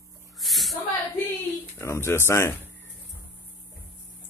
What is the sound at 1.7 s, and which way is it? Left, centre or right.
Speech, left.